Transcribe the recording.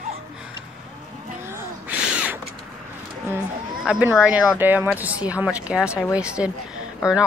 I've been riding it all day. I'm about to see how much gas I wasted. Or not.